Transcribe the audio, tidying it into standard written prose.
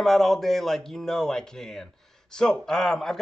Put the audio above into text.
Out all day like you know I can. So I've